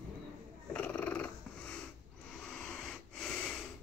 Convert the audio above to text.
(no speech)